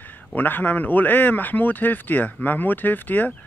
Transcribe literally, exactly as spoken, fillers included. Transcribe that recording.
ونحن بنقول إيه محمود hilft dir، محمود hilft dir.